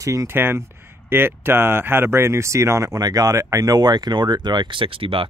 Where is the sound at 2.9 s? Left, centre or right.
Right.